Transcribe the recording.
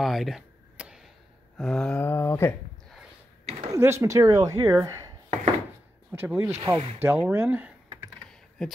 Okay. This material here, which I believe is called Delrin, it's